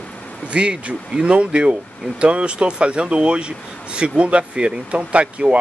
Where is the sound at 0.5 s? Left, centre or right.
Right.